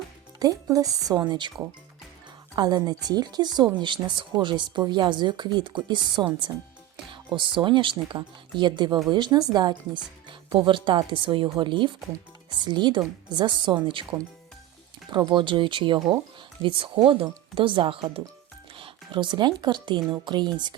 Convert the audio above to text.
Тепле сонечко. Але не тільки зовнішня схожість пов'язує квітку із сонцем. У соняшника є дивовижна здатність повертати свою голівку слідом за сонечком, проводжуючи його від сходу до заходу. Розглянь картину української.